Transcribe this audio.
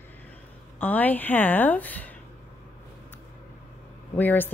I have, where is the